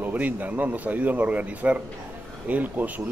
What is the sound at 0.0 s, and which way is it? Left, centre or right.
Speech, right.